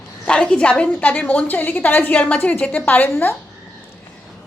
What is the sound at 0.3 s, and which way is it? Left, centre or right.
A woman's voice, centre.